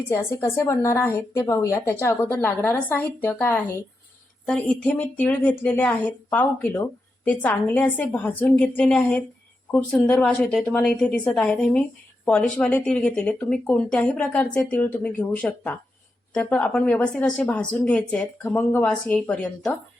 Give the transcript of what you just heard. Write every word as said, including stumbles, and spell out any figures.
असे कसे बनणार आहेत ते पाहूया. त्याच्या अगोदर लागणारं साहित्य काय आहे, तर इथे मी तीळ घेतलेले आहेत पाव किलो. ते चांगले असे भाजून घेतलेले आहेत. खूप सुंदर वास येतोय, तुम्हाला इथे दिसत आहेत. हे मी पॉलिशवाले तीळ घेतलेले, तुम्ही कोणत्याही प्रकारचे तीळ तुम्ही घेऊ शकता. तर आपण व्यवस्थित असे भाजून घ्यायचे आहेत खमंग वास येईपर्यंत.